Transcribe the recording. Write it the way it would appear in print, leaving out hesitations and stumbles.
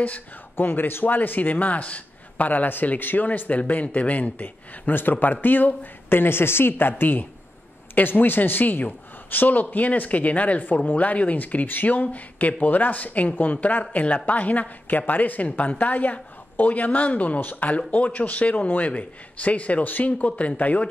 Congresuales y demás para las elecciones del 2020. Nuestro partido te necesita a ti. Es muy sencillo. Solo tienes que llenar el formulario de inscripción que podrás encontrar en la página que aparece en pantalla o llamándonos al 809-605-38.